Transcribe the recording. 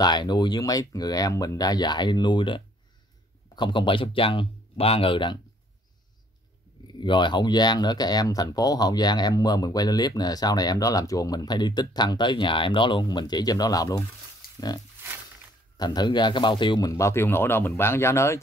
Tài nuôi với mấy người em mình đã dạy nuôi đó, 007 Sóc Trăng, ba người đặng. Rồi Hậu Giang nữa, cái em thành phố Hậu Giang em mình quay lên clip nè, sau này em đó làm chuồng mình phải đi tích thăng tới nhà em đó luôn, mình chỉ cho em đó làm luôn. Đó. Thành thử ra cái bao tiêu mình bao tiêu nổi đâu, mình bán giá nới.